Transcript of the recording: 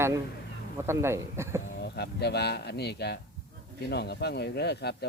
นบ่ทันได้ อ๋อครับ แต่ว่าอันนี้ก็พี่น้องก็ฟังไว้เด้อครับแต่